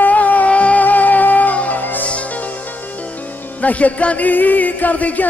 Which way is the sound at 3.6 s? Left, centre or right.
Left.